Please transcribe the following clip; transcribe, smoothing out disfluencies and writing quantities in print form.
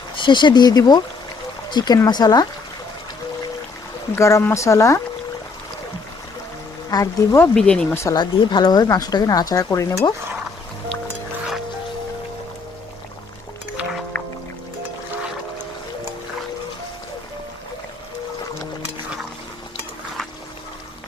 শেষে দিয়ে দিব চিকেন মশলা, গরম মশলা আর দিব বিরিয়ানি মশলা। দিয়ে ভালোভাবে মাংসটাকে নাড়াচাড়া করে নেব।